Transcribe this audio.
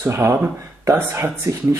Zu haben, das hat sich nicht.